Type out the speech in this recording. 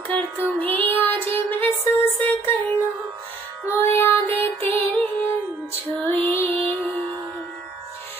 कर तुम्हें आज महसूस कर लो वो यादें तेरे अनछुई।